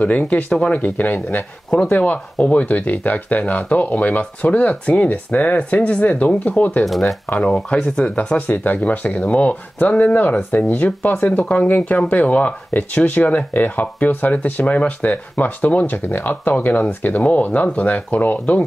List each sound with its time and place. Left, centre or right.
0.0 s speech: left
0.7 s speech: left
6.8 s speech: centre
7.7 s speech: centre